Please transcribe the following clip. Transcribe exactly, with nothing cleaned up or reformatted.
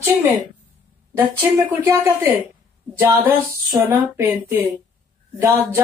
दक्षिण में दक्षिण में कुल क्या करते हैं, ज्यादा सोना पहनते हैं।